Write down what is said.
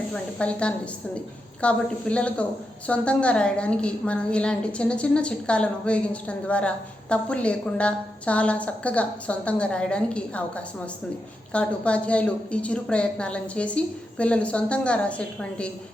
ఫలితాన్ని ఇస్తుంది. కాబట్టి పిల్లలతో సొంతంగా రాయడానికి మనం ఇలాంటి చిన్న చిన్న చిట్కాలను ఉపయోగించడం ద్వారా తప్పులు లేకుండా చాలా చక్కగా సొంతంగా రాయడానికి అవకాశం వస్తుంది. కాబట్టి ఉపాధ్యాయులు ఈ చిరు ప్రయత్నాలను చేసి పిల్లలు సొంతంగా రాసేటువంటి